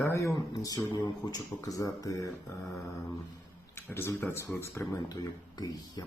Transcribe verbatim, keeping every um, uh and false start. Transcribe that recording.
Вітаю! Сьогодні я вам хочу показати е, результат свого експерименту, який я